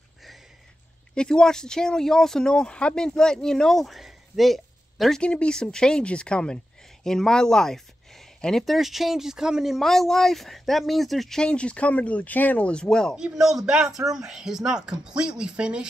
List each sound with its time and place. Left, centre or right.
1.1 s speech: centre
5.2 s speech: left
8.6 s speech: centre
9.8 s speech: centre
11.3 s speech: left
13.1 s speech: centre